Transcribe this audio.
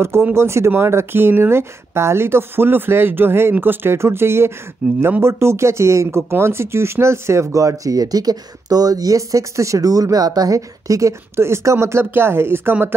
और कौन कौन सी डिमांड रखी है इन्होंने? पहली तो फुल फ्लेज जो है इनको स्टेटहुड चाहिए। नंबर 2 क्या चाहिए इनको? कॉन्स्टिट्यूशनल सेफगार्ड चाहिए, ठीक है। तो ये 6th schedule में आता है, ठीक है। तो इसका मतलब क्या है? इसका मतलब